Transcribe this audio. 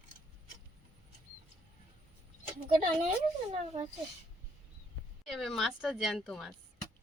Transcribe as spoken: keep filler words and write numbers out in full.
মাছটা জ্যান্ত মাছ।